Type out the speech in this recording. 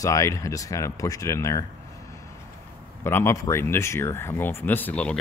Side. I just kind of pushed it in there. But I'm upgrading this year. I'm going from this little